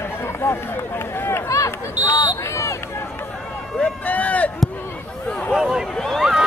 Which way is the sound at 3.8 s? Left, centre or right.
Left.